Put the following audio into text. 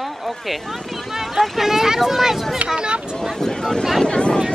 Okay. But can I do my